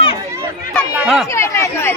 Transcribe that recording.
हा.